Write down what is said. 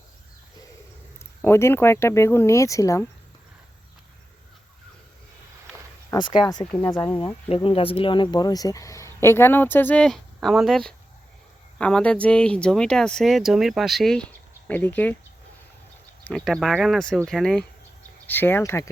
ওই দিন কয়েকটা বেগুন নিয়েছিলাম, আজকে আছে কিনা জানি না। বেগুন গাছগুলো অনেক বড় হয়েছে। এখানে হচ্ছে যে আমাদের যেই জমিটা আছে, জমির পাশেই এদিকে একটা বাগান আছে, ওখানে শেয়াল থাকে।